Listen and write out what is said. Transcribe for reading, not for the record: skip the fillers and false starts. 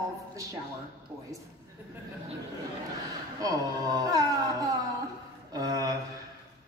The Shower Boys. Aww.